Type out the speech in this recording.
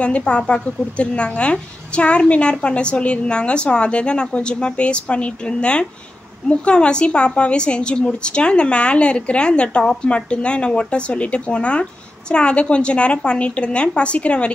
வந்து பாப்பாவுக்கு கொடுத்துருந்தாங்க. சார்மினார் பண்ண சொல்லியிருந்தாங்க. ஸோ அதை தான் நான் கொஞ்சமாக பேஸ்ட் பண்ணிகிட்டு இருந்தேன். முக்கால்வாசி பாப்பாவே செஞ்சு முடிச்சிட்டேன். அந்த மேலே இருக்கிற அந்த டாப் மட்டும்தான் என்னை ஒட்ட சொல்லிட்டு போனான். சரி, அதை கொஞ்ச நேரம் பண்ணிகிட்டு இருந்தேன். பசிக்கிற வரைக்கும்.